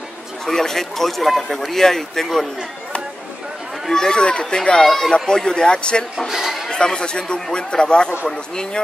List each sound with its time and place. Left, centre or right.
0.5 s speech: centre
3.8 s speech: centre
6.2 s speech: centre
6.7 s speech: centre